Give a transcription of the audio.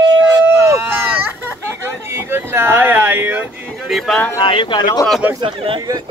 Ikot, ikot lang. Ay, ayop. Di pa? Ayop, kala ko mabagsak na.